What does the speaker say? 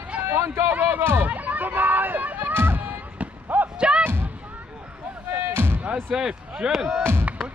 Und go, go, go! Jack! Nice save. Schön.